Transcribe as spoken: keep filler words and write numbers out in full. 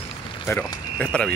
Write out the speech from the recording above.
Pero es para